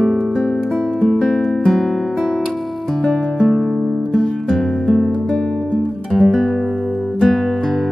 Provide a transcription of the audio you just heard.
(no speech)